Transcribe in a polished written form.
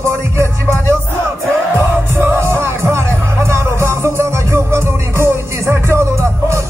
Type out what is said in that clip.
버리겠지만요. 멈춰. 팔팔에 하나로 방송 나가 효과 누리고 있지. 살쪄도 나.